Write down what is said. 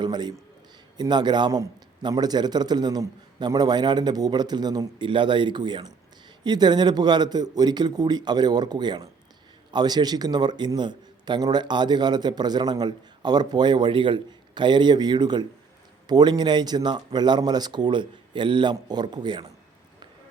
മലയും. ഇന്ന് ആ ഗ്രാമം നമ്മുടെ ചരിത്രത്തിൽ നിന്നും നമ്മുടെ വയനാടിന്റെ ഭൂപടത്തിൽ നിന്നും ഇല്ലാതായിരിക്കുകയാണ്. ഈ തെരഞ്ഞെടുപ്പ് കാലത്ത് ഒരിക്കൽ കൂടി അവരെ ഓർക്കുകയാണ്. അവശേഷിക്കുന്നവർ ഇന്ന് തങ്ങളുടെ ആദ്യകാലത്തെ പ്രചരണങ്ങൾ, അവർ പോയ വഴികൾ, കയറിയ വീടുകൾ, പോളിങ്ങിനായി ചെന്ന വെള്ളാർമല സ്കൂള് എല്ലാം ഓർക്കുകയാണ്.